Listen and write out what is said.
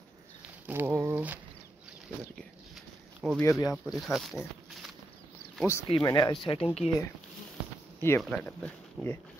वो किधर गया, वो भी अभी आपको दिखाते हैं। उसकी मैंने आज सेटिंग की है। ये वाला डब्बा, ये।